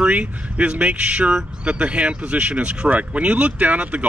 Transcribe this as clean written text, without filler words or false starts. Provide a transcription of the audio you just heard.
Three is make sure that the hand position is correct. When you look down at the golf